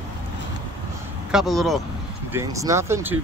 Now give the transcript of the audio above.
Couple little dings, nothing too